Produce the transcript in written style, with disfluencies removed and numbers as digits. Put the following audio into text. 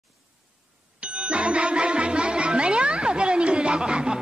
マニャンマカロニグラタン。